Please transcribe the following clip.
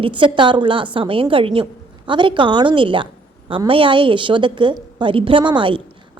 തിരിച്ചെത്താറുള്ള സമയം കഴിഞ്ഞു. അവരെ കാണുന്നില്ല. അമ്മയായ യശോദക്ക് പരിഭ്രമമായി.